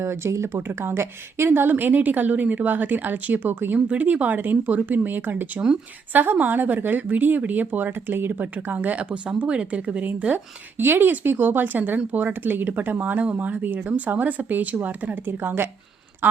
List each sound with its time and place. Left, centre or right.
0.0 s speech: right